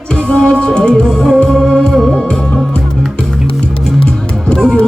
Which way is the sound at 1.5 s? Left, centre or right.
Centre.